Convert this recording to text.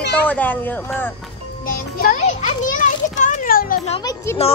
โตแดงเยอะมาก แดงเฮ้ยอันนี้อะไรพี่ต้นเราน้องไปกิน